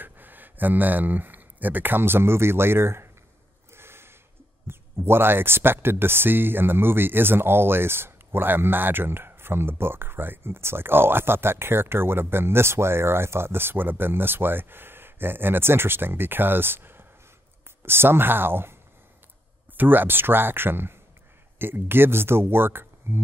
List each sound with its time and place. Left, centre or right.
0.0 s speech: right
3.7 s snort: right
4.6 s speech: right
19.8 s speech: right